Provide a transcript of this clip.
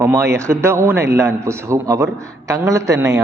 വമാ യഖ്ദഊന ഇല്ലാ അൻഫുസഹും, അവർ തങ്ങളെ തന്നെയാണ്.